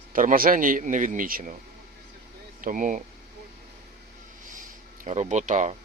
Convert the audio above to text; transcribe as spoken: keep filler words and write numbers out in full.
Торможень не відмічено. Тому робота.